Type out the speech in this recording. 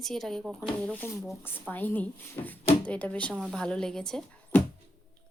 এর আগে কখনো এরকম বক্স পাইনি, তো এটা বেশ আমার ভালো লেগেছে।